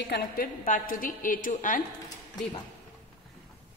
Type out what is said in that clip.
Connected back to the A2 and B1.